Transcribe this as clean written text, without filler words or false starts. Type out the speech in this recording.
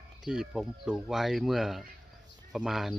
ที่ผมปลูกไว้เมื่อ ประมาณ